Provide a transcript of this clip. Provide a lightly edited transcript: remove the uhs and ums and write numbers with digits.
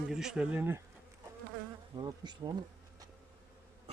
Giriş deliğini aratmıştım ama.